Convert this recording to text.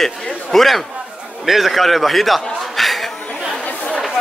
Hurem, neću da kaže Bahida.